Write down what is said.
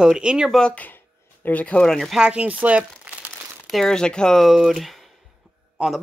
Code in your book. There's a code on your packing slip. There's a code on the